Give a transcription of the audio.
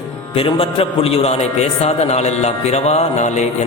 பெரும்பற்ற புலியூரானை பேசாத நாளெல்லாம் பிறவா நாளே.